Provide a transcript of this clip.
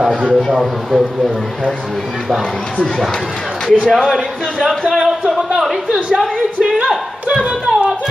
就轮到团队第二轮开始，第一棒林志祥，一起来为林志祥加油，追不到林志祥，一起来追不到啊！追。